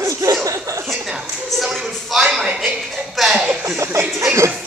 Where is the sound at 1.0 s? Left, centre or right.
Centre.